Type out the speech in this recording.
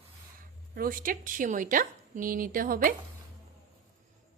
Roasted সিমইটা নিয়ে নিতে হবে।